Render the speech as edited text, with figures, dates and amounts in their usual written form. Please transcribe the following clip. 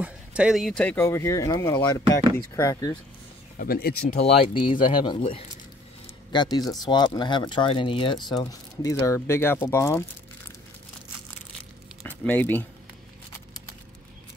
Taylor, you take over here, and I'm going to light a pack of these crackers. I've been itching to light these. I haven't got these at swap, and I haven't tried any yet. So these are Big Apple Bomb. Maybe.